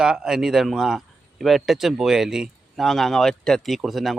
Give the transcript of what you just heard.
എന്നിതണ്ണുക. ഇവ എട്ടച്ചൻ പോയാൽ നാങ്ങ അങ്ങ് ഒറ്റ തീ കൊടുത്ത്.